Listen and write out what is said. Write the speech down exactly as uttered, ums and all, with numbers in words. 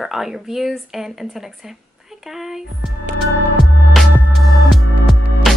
For all your views, and until next time, bye guys.